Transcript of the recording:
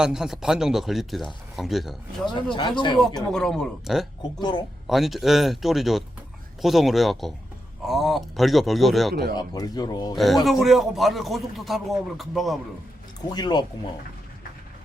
한 반 정도 걸립니다. 광주에서. 자네는 고속으로 왔구만 그러면. 예? 국도로? 아니, 예, 쪼리 저 보성으로 해갖고 아 벌교로 해갖고. 아 벌교로. 예. 고속으로 해갖고 발을 고속도 타고 가면 금방 가버려. 국일로 왔구만.